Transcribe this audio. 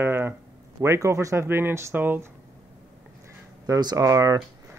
Way covers have been installed. Those are